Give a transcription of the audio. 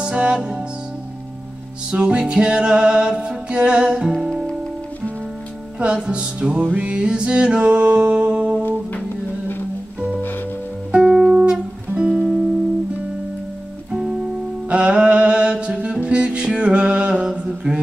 Sadness, so we cannot forget, but the story isn't over yet. I took a picture of the grave.